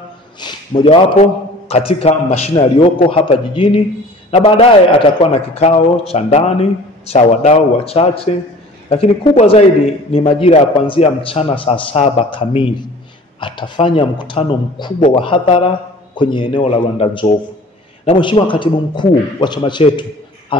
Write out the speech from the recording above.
Mojawapo katika mashina yaliyoko hapa jijini, na baadaye atakuwa na kikao cha ndani cha wadau wachache, lakini kubwa zaidi ni majira ya kuanzia mchana saa 7 kamili atafanya mkutano mkubwa wa hadhara kwenye eneo la Rwanda Nzovu, na Mheshimiwa Katibu Mkuu wa chama chetu.